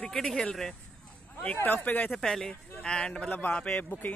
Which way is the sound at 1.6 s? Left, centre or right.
Left.